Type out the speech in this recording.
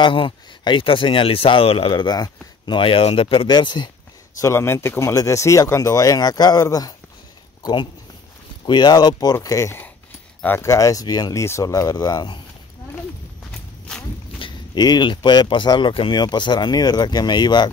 Abajo, ahí está señalizado, la verdad. No hay a dónde perderse. Solamente, como les decía, cuando vayan acá, ¿verdad? Con cuidado porque acá es bien liso, la verdad. Y les puede pasar lo que me iba a pasar a mí, ¿verdad? Que me iba a